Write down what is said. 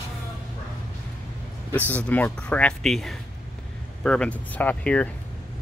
This is the more crafty bourbons at the top here.